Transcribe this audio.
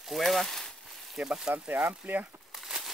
Cueva que es bastante amplia.